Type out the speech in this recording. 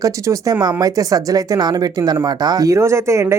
వచ్చి చూస్తే మా అమ్మ అయితే సజ్జలు అయితే నానబెట్టింది అనమాట. ఈ రోజు అయితే ఎండ.